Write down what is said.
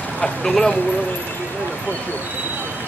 Longola mokolo na poche.